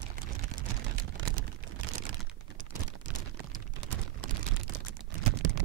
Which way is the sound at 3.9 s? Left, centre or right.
Right.